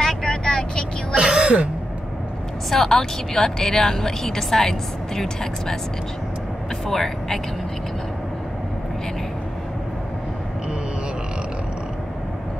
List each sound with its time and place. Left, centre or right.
0.0 s vehicle: centre
1.1 s throat clearing: right
2.7 s a woman's voice: centre
6.9 s a woman's voice: centre